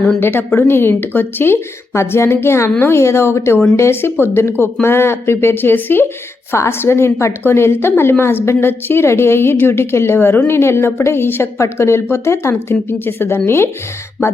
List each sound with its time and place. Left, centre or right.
0.2 s a woman's voice: left